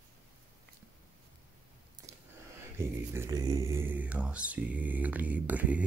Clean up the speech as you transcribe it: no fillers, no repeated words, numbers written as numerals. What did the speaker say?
Ivrea si.